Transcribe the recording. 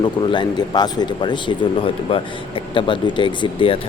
কোনো লাইন দিয়ে পাস হইতে পারে, সেজন্য হয়তো বা একটা বা দুইটা এক্সিট দেওয়া থাকে।